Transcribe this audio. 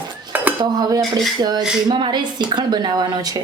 તો હવે આપણે જેમાં મારે શ્રીખંડ બનાવવાનો છે.